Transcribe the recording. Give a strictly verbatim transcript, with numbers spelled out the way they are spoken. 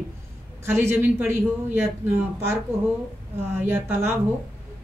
खाली ज़मीन पड़ी हो या पार्क हो या तालाब हो।